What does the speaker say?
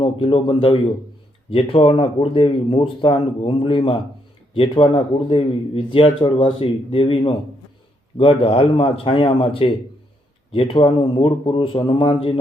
કિલ્લો બંધાવ્યો. જેઠવાઓના કુળદેવી મૂળ સ્થાન ઘુમલીમાં જેઠવાના કુળદેવી વિંધ્યાચળવાસી દેવીનો ગઢ હાલમાં છાયામાં છે. જેઠવાનું મૂળ પુરુષ હનુમાનજી.